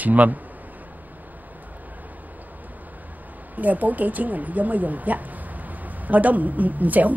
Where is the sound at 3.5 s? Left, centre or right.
Right.